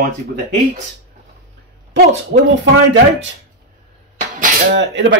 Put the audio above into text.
With the heat, but we will find out in about